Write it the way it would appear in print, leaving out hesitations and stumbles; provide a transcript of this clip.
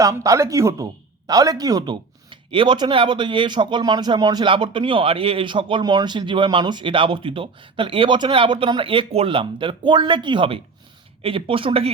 তাহলে কি হতো? তাহলে কি হতো? এ বচনের আবর্তন, এ সকল মানুষ হয় মরণশীল আবর্তনীয়, আর এ সকল মরণশীল জীব হয় মানুষ, এটা আবর্তিত। তাহলে এ বচনের আবর্তন আমরা এ করলাম, তাহলে করলে কি হবে? এই যে প্রশ্নটা কি?